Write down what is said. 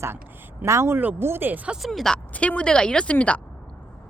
나 홀로 무대에 섰습니다. 제 무대가 이렇습니다.